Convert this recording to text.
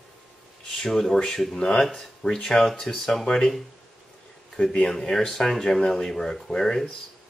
Should or should not reach out to somebody. Could be an air sign, Gemini, Libra, Aquarius.